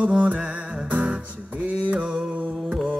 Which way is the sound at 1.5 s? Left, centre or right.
Right.